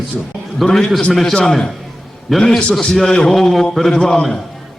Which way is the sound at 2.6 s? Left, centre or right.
Centre.